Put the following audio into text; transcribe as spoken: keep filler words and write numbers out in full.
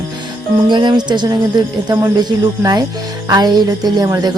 মুঙ্গিয়াকামি স্টেশনে কিন্তু তেমন বেশি লোক নাই। আর এই হলো তেলিয়ামুড়া দেখো।